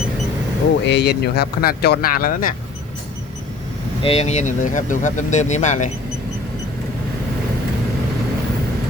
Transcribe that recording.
โอ้แอร์เย็นอยู่ครับ ขนาดจอดนานแล้วนะเนี่ย แอร์ยังเย็นอยู่เลยครับ ดูครับเดิมๆนี้มากเลย